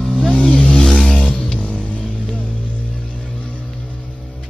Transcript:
Да нет.